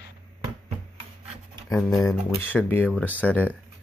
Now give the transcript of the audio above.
And then we should be able to set it.